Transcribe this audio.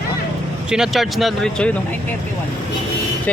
Sina-charge na diretso yun, oh. 931.